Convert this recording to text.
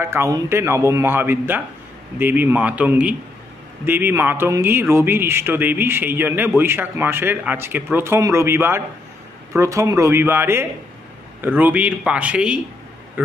কাউন্টে নবম মহাবিদ্যা দেবী মাতঙ্গী। দেবী মাতঙ্গী রবির ইষ্টদেবী, সেই জন্যে বৈশাখ মাসের আজকে প্রথম রবিবার, প্রথম রবিবারে রবির পাশেই।